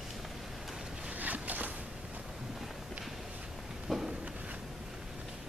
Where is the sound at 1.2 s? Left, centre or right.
Right.